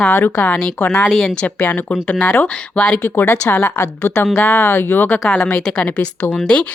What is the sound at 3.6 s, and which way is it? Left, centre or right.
Speech, left.